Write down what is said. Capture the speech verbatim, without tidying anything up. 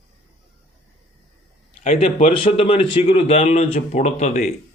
అయితే పరిశుద్ధమైన చిగురు దానిలోంచి పుడుతుంది.